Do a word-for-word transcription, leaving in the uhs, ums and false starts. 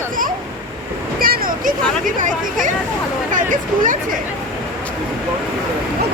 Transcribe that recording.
কেন কি খাবি বাড়ি থেকে? কালকে স্কুল আছে।